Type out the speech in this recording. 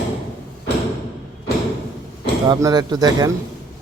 তো আপনারা একটু দেখেন।